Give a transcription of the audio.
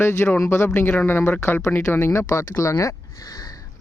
09 அப்படிங்கிற நம்பருக்கு கால் பண்ணிட்டு வந்தீங்கன்னா பார்த்துக்கலாங்க.